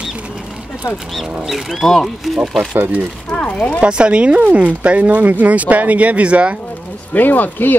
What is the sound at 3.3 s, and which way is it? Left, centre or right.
Speech, left.